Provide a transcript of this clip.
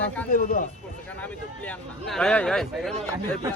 এই, এই, এই।